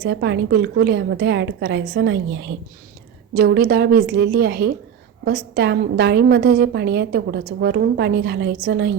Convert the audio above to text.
पाणी बिलकुल यामध्ये ॲड करायचं नाही आहे. जेवढी डाळ भिजलेली आहे बस त्या डाळीमध्ये जे पाणी आहे तेवढंच, वरून पाणी घालायचं नाही.